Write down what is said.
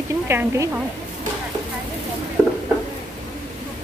9k ký thôi.